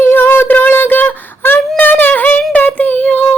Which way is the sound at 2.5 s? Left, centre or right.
Left.